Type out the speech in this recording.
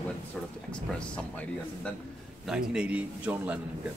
When sort of to express some ideas, and then 1980, John Lennon.